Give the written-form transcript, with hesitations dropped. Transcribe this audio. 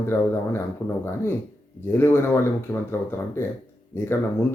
అవుదామని అనుకున్నావు, కానీ జైలు పోయిన వాళ్ళే ముఖ్యమంత్రి అవుతారంటే నీకన్నా ముందు.